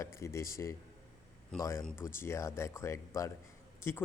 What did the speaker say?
দেশে। নয়ন বুজিয়া দেখো একবার কি।